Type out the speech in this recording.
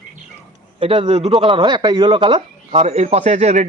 এটা দুটো কালার হয়, একটা ইয়েলো কালার আর এর পাশে আছে রেড।